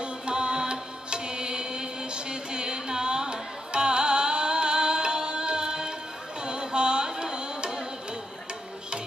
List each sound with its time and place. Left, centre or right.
0.0 s music: right